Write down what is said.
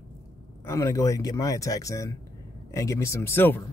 I'm going to go ahead and get my attacks in and get me some silver.